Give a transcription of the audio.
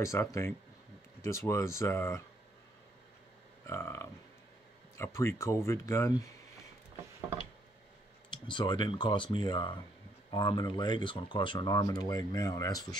I think this was a pre-COVID gun, so it didn't cost me a arm and a leg. It's going to cost you an arm and a leg now, that's for